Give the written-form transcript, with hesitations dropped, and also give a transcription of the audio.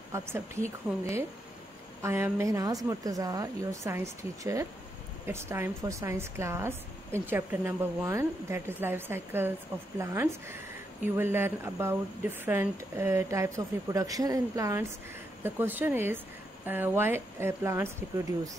आप सब ठीक होंगे। I am Mehnaz Murtaza, your science teacher. It's time for science class. In chapter number 1, that is life cycles of plants, you will learn about different types of reproduction in plants. The question is why plants reproduce.